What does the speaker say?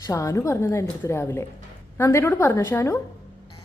ഷാനു പറഞ്ഞതാ എന്റെ അടുത്ത് രാവിലെ. നന്ദേനോട് പറഞ്ഞോ ഷാനു?